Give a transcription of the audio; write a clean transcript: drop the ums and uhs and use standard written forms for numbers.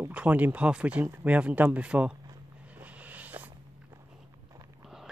Winding path we haven't done before.